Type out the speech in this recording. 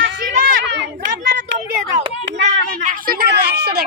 আশীর্বাদ আপনারা দম দিয়ে দাও না, 100 টাকা, 100 টাকা।